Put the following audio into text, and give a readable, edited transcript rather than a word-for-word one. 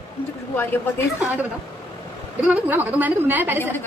मुझे खुशबू आ रही है बहुत तेज। हाँ तो बताओ, देखो मैंने पूरा मौका तो मैं पहले से।